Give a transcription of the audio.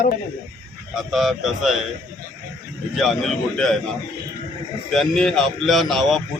आता कसं आहे, हे जे अनिल गोटे आहे ना, त्यांनी आपल्या नावापुढे.